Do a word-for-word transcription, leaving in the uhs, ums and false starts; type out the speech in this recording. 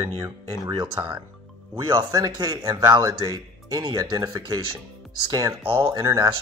Venue in real time. We authenticate and validate any identification, scan all international.